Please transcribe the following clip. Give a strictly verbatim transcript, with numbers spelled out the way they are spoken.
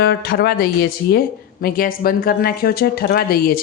ઠરવા દઈએ છીએ. મેં ગેસ બંધ કરી નાખ્યો છે, ઠરવા દઈએ છીએ.